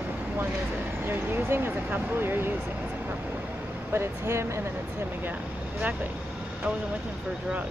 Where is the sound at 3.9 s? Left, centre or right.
Right.